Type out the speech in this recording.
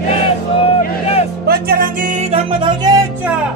Bajrangi धम्मध्वजेच्या.